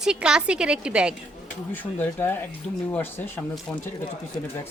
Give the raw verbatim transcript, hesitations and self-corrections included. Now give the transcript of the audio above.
ক্লাসিকের একটি ব্যাগ। খুবই সুন্দর, এটা একদম নিউ আসছে। সামনে ফ্রন্ট সাইড, এটা হচ্ছে পিছনে ব্যাক।